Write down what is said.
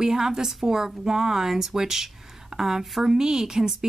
We have this Four of Wands, which for me can speak